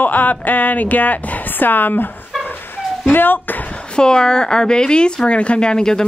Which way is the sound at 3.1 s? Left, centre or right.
Left.